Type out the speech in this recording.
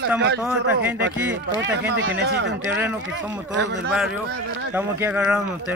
Estamos toda esta gente aquí, toda esta gente que necesita un terreno, que somos todos del barrio, estamos aquí agarrando un terreno.